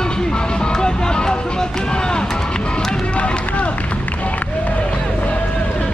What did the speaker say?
Fuerte aplauso, Barcelona. Everybody clap.